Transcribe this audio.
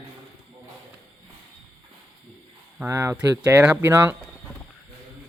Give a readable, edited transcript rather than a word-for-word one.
ว้าวถือใจแล้วครับพี่น้อง